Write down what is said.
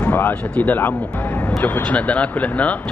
وعاشت ايد العمو. شوفوا كنا ناكل هنا.